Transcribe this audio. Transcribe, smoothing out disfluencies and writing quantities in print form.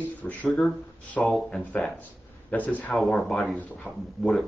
For sugar, salt, and fats. That's just how our bodies, what it